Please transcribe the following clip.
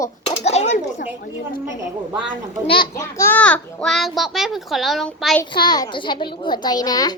แล้วก็ไอ้วัน นี่มันไม่ใช่ของบ้านนะ เนี่ยก็วางบล็อกแม่พึ่งของเราลงไปค่ะ จะใช้เป็นรูปหัวใจนะ